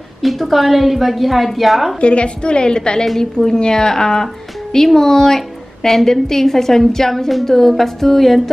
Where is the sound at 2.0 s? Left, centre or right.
Left.